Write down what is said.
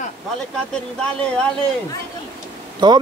Dale, Katherine, dale, dale. Todo.